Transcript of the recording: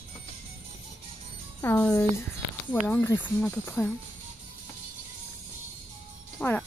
Alors voilà, un griffon à peu près. Hein. Voilà.